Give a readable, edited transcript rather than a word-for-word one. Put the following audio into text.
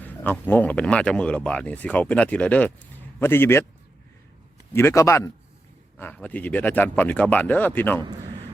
เอางงแล้วเป็นมาจากมือละบาทนี่สิเขาเป็นอาทิตย์เลยเด้อ วันที่21 21กลับบ้าน วันที่21อาจารย์ป้อมอยู่กลับบ้านเด้อพี่น้อง